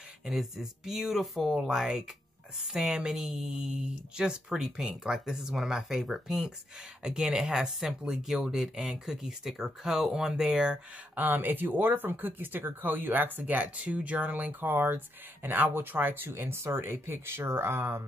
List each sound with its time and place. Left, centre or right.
0.2 s speech: centre
11.1 s speech: right